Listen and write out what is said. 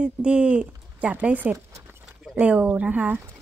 ที่จัดได้เสร็จ เร็วนะคะ